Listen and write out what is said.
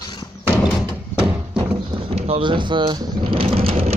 Nou, dus even.